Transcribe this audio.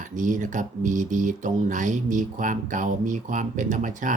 นี้นะครับมีดีตรงไหนมีความเก่ามีความเป็นธรรมชาติ